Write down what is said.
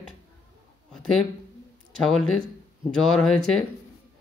অতএব ছাগলটির জ্বর হয়েছে।